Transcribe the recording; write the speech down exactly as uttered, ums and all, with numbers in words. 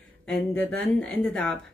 And then ended up.